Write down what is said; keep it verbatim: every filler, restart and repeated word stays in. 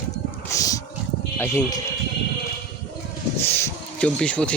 I think চব্বিশ পঁচিশ।